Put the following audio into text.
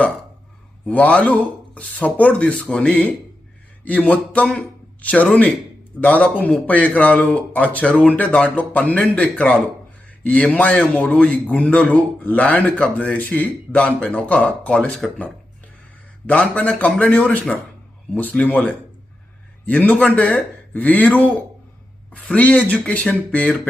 వాళ్ళు సపోర్ట్ తీసుకొని ఈ మొత్తం చెరువుని దాదాపు 30 ఎకరాలు ఆ చెరువు ఉంటే దాంట్లో 12 ఎకరాలు ఈ ఎంఐఎంఓలు ఈ గుండెలు ల్యాండ్ కబ్జా చేసి దానిపైన ఒక కాలేజ్ కట్టినారు. దానిపైన కంప్లైంట్ ఎవరు ఇచ్చినారు? ముస్లింోలే. ఎందుకంటే వీరు ఫ్రీ ఎడ్యుకేషన్ పేరు.